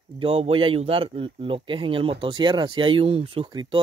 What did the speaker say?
Yo voy a ayudar lo que es en el motosierra. Si hay un suscriptor.